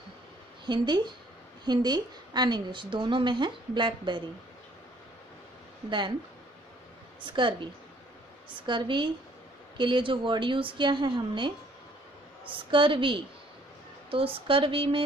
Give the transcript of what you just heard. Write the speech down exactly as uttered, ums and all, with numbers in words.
Hindi Hindi and English दोनों में है blackberry. Then scurvy, scurvy के लिए जो वर्ड यूज़ किया है हमने स्कर्वी, तो स्कर्वी में।